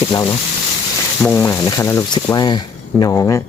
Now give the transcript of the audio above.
เราเนาะ มองหมานะคะแล้วรู้สึกว่าน้องอะ